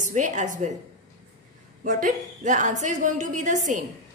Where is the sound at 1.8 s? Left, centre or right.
Right.